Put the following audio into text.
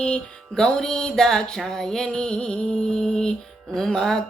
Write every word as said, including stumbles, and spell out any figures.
Gauri Dakshayani Uma.